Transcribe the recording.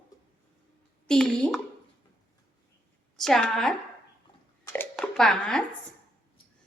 3, 4, 5.